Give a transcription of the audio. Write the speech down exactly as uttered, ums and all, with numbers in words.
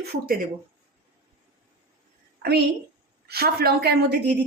ফুটতে দেব। আমি হাফ লঙ্কার মধ্যে দিয়ে দিচ্ছি।